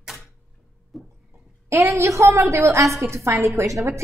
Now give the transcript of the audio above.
And in your homework, they will ask you to find the equation of a